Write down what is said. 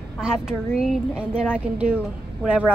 I have to read, and then I can do whatever.